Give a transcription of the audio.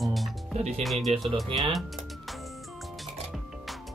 Dari sini dia sedotnya.